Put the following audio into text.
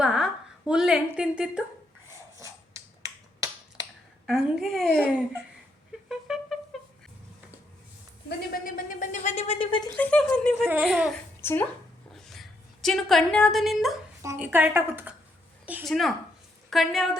ಹುಲ್ಲು ಹೆಂಗೆ ತಿಂತಿತ್ತು ಹಂಗೆ. ಬನ್ನಿ ಬನ್ನಿ ಬನ್ನಿ ಬನ್ನಿ ಬನ್ನಿ ಬನ್ನಿ ಬನ್ನಿ ಬನ್ನಿ ಬನ್ನಿ ಬನ್ನಿ. ಚಿನ್ನು, ಚಿನ್ನು, ಕಣ್ಣು ಯಾವುದು ನಿಂದು? ಕರೆಕ್ಟಾಗಿ ಕುತ್ಕೊ ಚಿನ್ನು. ಕಣ್ಣು ಯಾವುದು?